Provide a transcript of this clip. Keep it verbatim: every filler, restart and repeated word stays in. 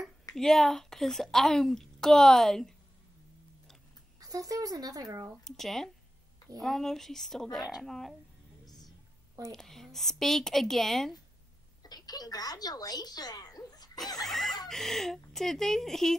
Yeah, 'cause I'm God. I thought there was another girl. Jen? Yeah. I don't know if she's still there or not. Wait. Speak again. Congratulations. Did they? He.